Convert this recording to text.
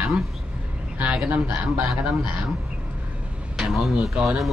Hai cái tấm thảm, ba cái tấm thảm. Nè mọi người coi nó.